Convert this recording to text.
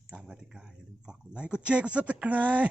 ตามกติกาอย่าลืมฝากกดไลค์กดแชร์กด Subscribe.